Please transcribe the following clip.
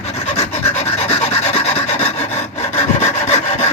(no speech)